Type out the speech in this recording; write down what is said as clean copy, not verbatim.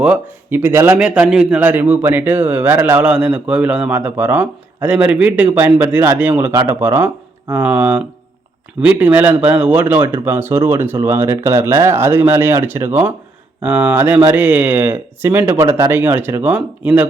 இப்போ இது எல்லாமே தண்ணி ஊற்றி நல்லா ரிமூவ் பண்ணிவிட்டு வேறு லெவலாக வந்து இந்த கோவிலை வந்து மாற்ற போகிறோம். அதே மாதிரி வீட்டுக்கு பயன்படுத்திக்கிறோம், அதையும் உங்களுக்கு காட்ட போகிறோம். வீட்டுக்கு மேலே வந்து பார்த்தீங்கன்னா அந்த ஓடுலாம் விட்டுருப்பாங்க, சொரு ஓடுன்னு சொல்லுவாங்க ரெட் கலரில், அதுக்கு மேலேயும் அடிச்சிருக்கோம். அதே மாதிரி சிமெண்ட்டு போட்ட தரைக்கும் அடிச்சிருக்கோம். இந்த.